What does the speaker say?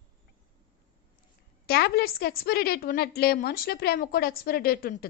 ట్యాబ్లెట్స్కి expiry date ఉన్నట్లే మనుషుల ప్రేమకు కూడా ఎక్స్పైరీ డేట్ ఉంటుంది.